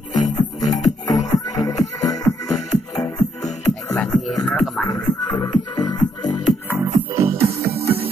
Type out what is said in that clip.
Đây, các bạn nghe nó rất là mạnh.